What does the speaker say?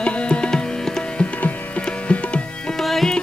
(no speech)